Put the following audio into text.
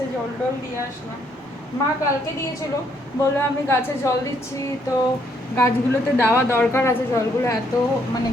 জল টল দিয়ে আসলাম। মা কালকে দিয়েছিল, বললো আমি গাছে জল দিচ্ছি, তো গাছগুলোতে দেওয়া দরকার আছে জলগুলো, এত মানে।